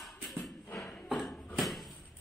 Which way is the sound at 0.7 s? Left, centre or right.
Left.